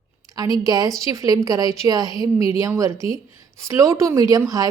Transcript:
आणि गॅसची फ्लेम करायची आहे मीडियमवरती, slow to medium high.